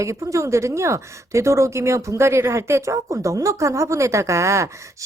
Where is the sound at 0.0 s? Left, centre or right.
Right.